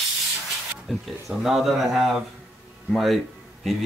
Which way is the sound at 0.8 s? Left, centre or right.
Centre.